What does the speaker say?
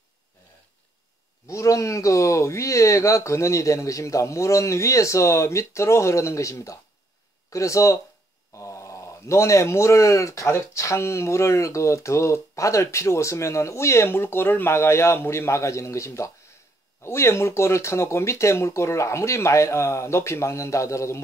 물은 그 위에가 근원이 되는 것입니다. 물은 위에서 밑으로 흐르는 것입니다. 그래서 논에 물을 가득 찬 물을 더 받을 필요 없으면은 위에 물꼬를 막아야 물이 막아지는 것입니다. 위에 물꼬를 터놓고 밑에 물꼬를 아무리 높이 막는다 하더라도.